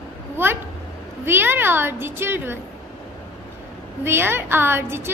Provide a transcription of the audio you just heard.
Where are the children? Where are the children?